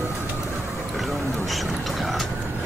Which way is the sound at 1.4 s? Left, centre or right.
Centre.